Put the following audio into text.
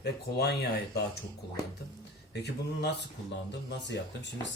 Ve kolonyayı daha çok kullandım. Peki bunu nasıl kullandım? Nasıl yaptım? Şimdi